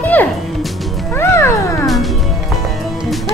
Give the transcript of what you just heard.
Ya. Ha.